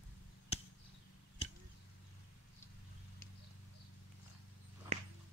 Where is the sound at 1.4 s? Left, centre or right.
Centre.